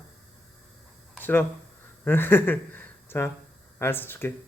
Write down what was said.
싫어. 자, 알았어, 줄게.